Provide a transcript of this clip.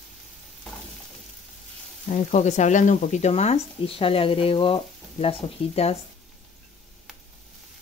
Dejo que se ablande un poquito más y ya le agrego las hojitas.